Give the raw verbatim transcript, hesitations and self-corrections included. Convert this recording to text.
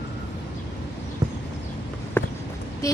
(no speech)